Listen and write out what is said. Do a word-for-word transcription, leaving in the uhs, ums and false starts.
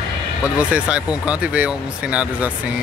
Quando você sai por um canto e vê uns cenários assim.